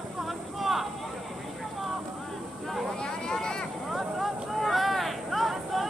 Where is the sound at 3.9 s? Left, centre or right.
Centre.